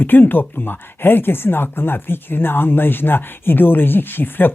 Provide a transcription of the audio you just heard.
Bütün topluma, herkesin aklına, fikrine, anlayışına ideolojik şifre.